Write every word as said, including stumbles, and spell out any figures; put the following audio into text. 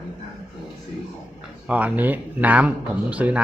ก็อันนี้น้ำผมซื้อน้ำ